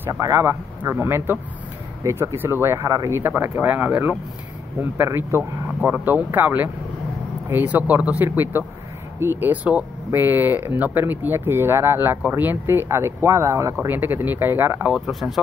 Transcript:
Se apagaba al momento. De hecho, aquí se los voy a dejar arribita para que vayan a verlo. Un perrito cortó un cable e hizo cortocircuito y eso no permitía que llegara la corriente adecuada o la corriente que tenía que llegar a otro sensor.